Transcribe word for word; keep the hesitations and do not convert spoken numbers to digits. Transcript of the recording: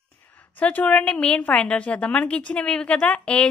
So చూడండి, mean find out చేద్దాం. మనకి ఇచ్చినవి ఇవి కదా, ఏ.